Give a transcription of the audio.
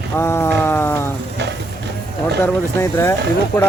ನೋಡ್ತಾ ಇರ್ಬೋದು ಸ್ನೇಹಿತರೆ, ಇವು ಕೂಡ.